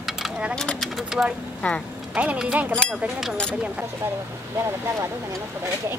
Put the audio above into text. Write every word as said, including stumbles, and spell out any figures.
هغه نه بوټ واړي. ها. هغې نه مې resign کړ، نوکري نه کوم، نوکري هم ښه شي کار وکړم. بیا د پلار واده وکړم، مخ خبره کوي.